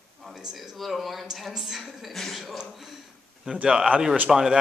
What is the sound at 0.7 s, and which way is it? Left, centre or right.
A woman's voice, centre.